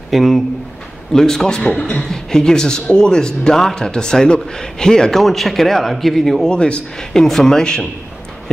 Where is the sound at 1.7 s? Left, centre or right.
Left.